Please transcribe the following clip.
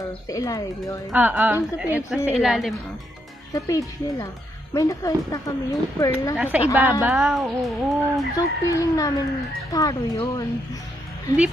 Sa ilalim yun. Oo. Yung sa page Ito sa nila. Ilalim, oh. Sa page nila, may nakita kami yung pearl nasa Nasa ibabaw, oo. So, feeling namin taro yun. Hindi.